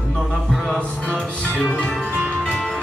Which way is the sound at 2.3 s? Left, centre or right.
Centre.